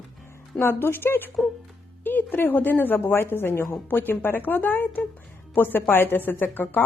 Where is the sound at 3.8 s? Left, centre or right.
Left.